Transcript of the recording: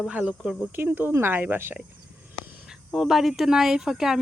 ভালো করব, কিন্তু নাই বাসায়, ও বাড়িতে নাই। এই ফাঁকে আমি।